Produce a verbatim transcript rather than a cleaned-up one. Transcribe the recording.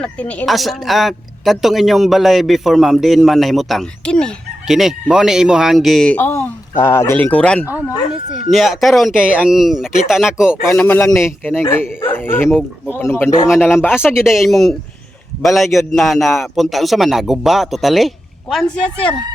Nagtiniil lang. As ah, kadtong inyong balay before, ma'am, diin man nahimutang? Kini. Kini mao ni imuhang gi Oh. ah, gilingkuran. Oh, mao ni sir. Niya karon kay ang nakita nako kuan naman lang ni kay gi eh, himog pandung-pandungan na lang ba, asa gyud ay imong balay gyud na na punta, unsa man naguba totally? Kuan siya, sir.